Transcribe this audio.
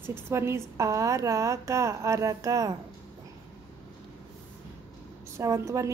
Sixth one is Araka, Araka. Seventh one.